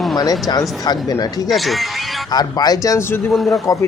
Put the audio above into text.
মানে চান্স থাকবে না, ঠিক আছে? আর বাই চান্স যদি বন্ধুরা কপি